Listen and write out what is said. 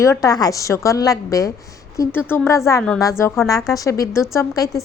ভিডিওটা হাস্যকর লাগবে, কিন্তু তোমরা জানো না যখন আকাশে বিদ্যুৎ চমকাইতে।